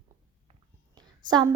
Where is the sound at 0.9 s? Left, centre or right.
Centre.